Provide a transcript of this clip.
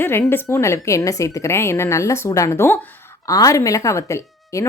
2 spoon அளவுக்கு எண்ணெய் சேர்த்துக்கிறேன். எண்ணெய் நல்லா சூடானதும் 6 மிளகாய் வத்தல்.